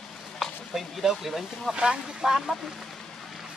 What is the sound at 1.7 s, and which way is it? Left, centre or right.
Speech, right.